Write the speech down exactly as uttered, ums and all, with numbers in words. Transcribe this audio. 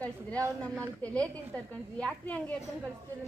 ಕಳ್ಸಿದ್ರೆ ಅವ್ರು ನಮ್ಮಲ್ಲಿ ತಲೆ ತಿಂತಾರೆ ಕಣ್ರಿ. ಯಾಕ್ರಿ ಹಂಗೆ ಹೇಳ್ಕೊಂಡು ಕಳಿಸ್ತೀರಿ?